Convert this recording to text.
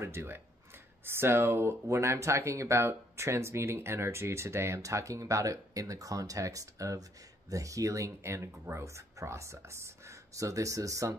To do it. So when I'm talking about transmuting energy today, I'm talking about it in the context of the healing and growth process. So this is something